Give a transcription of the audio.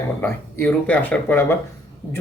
এমন নয়। ইউরোপে আসার পর আবার।